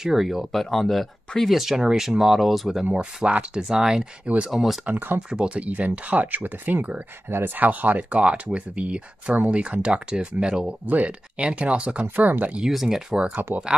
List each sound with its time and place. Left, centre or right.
0.0 s speech: centre
2.8 s speech: centre
4.8 s speech: right
5.3 s speech: right
7.2 s speech: right
7.5 s speech: right; by 10.7 s centre
10.9 s speech: right
12.2 s speech: right
12.7 s speech: centre
13.5 s speech: right